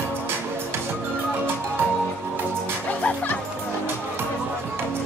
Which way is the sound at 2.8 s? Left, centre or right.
Left.